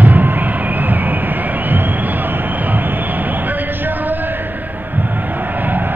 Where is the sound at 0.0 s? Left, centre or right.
Right.